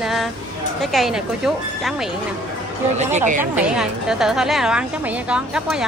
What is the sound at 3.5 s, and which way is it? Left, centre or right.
A woman's voice, centre.